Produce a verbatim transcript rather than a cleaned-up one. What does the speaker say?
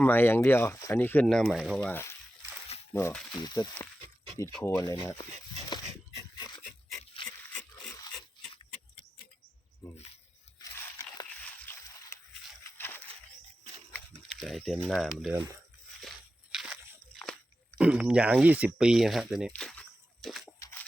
ใหม่อย่างเดียว อันนี้ขึ้นหน้าใหม่เพราะว่า เนาะติดก็ ติดโคนเลยนะ อืม ใส่เต็มหน้าเหมือนเดิม ยางยี่สิบปีนะฮะตัวนี้